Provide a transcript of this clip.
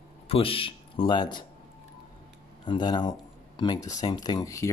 Push LED, and then I'll make the same thing here.